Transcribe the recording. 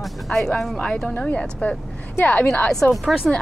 I don't know yet, but yeah, I mean, so personally,